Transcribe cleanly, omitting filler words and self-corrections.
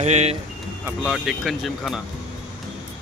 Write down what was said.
आहे आपला डेक्कन जिमखाना.